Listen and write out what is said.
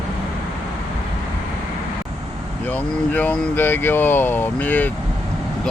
영종대교 및.